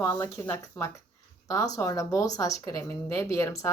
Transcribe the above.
Soğanla kirini akıtmak. Daha sonra bol saç kreminde bir yarım saat.